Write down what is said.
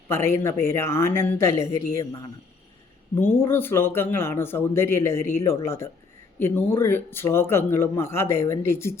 പറയുന്ന പേര് ആനന്ദലഹരി എന്നാണ്. 100 ശ്ലോകങ്ങളാണ് സൗന്ദര്യലഹരിയിലുള്ളത്. ഈ 100 ശ്ലോകങ്ങളും മഹാദേവൻ രചിച്ച.